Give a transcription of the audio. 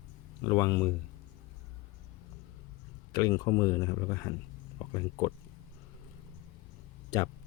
ระวังมือ เกร็งข้อมือนะครับ แล้วก็หันออกแรงกด จับ